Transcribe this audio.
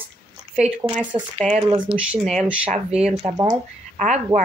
Feito com essas pérolas no chinelo, chaveiro, tá bom? Aguarde.